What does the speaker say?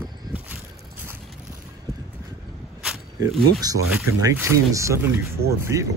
It looks like a 1974 Beetle.